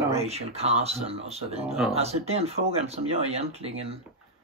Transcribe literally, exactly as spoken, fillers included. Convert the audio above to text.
Rachel Carson och så vidare. Ja. Alltså den frågan som jag egentligen